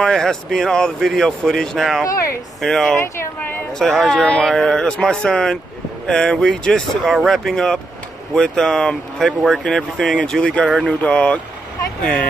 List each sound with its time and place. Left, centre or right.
0.0 s speech: centre
2.0 s speech: left
2.6 s speech: centre
3.3 s a sound: left
3.7 s speech: centre